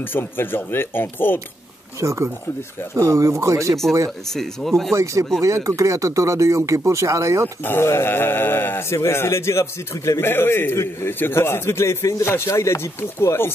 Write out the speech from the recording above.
Nous sommes préservés, entre autres. Vous croyez que c'est pour rien? Vous croyez que c'est pour rien que Kriyat Torah de Yom Kippour, c'est Arayot? Ouais. C'est vrai, il a dit Rav Sitruk, il avait dit Rav Sitruk. Rav Sitruk, il avait fait une dracha, il a dit pourquoi.